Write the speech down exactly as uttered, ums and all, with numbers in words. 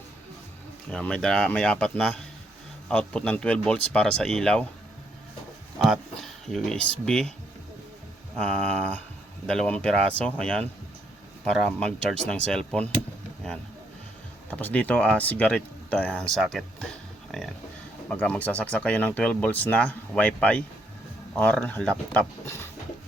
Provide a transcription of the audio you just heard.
Ayan, may, da- may apat na output ng twelve volts para sa ilaw at U S B, ah, dalawang piraso, ayan, para mag-charge ng cellphone. Ayan. Tapos dito, ah, cigarette, ayan, socket. Ayan. Mag magsasaksak kayo ng twelve volts na wifi or laptop.